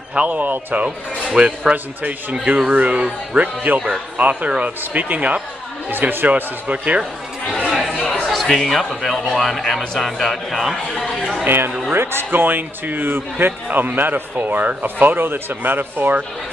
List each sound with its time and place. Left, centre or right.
0.1 s speech: right
0.8 s speech: right
5.9 s speech: right
7.4 s speech: left
8.1 s speech: centre
11.4 s a man's voice: right
11.9 s a man's voice: right